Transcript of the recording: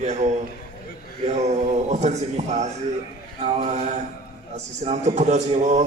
Jeho ofenzivní fázi, ale asi se nám to podařilo.